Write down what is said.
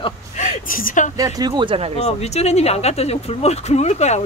진짜. 내가 들고 오잖아, 그래서. 미쭈루님이 안 갖다 주면 굶을 거야.